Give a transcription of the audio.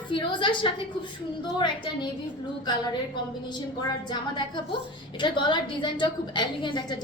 ফিরোজার সাথে খুব সুন্দর একটা নেভি ব্লু কালারের কম্বিনেশন করার জামা দেখাবো। এটা গলার ডিজাইনটা খুব এলিগেন্ট একটা।